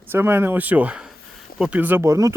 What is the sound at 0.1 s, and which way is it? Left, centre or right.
Speech, right.